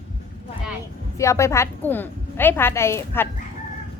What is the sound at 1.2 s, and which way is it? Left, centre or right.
A woman's voice, centre.